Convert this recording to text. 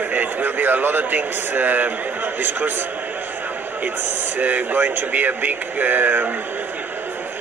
It will be a lot of things discussed. It's going to be a big.